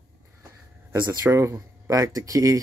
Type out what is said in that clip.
As a throw back to Key.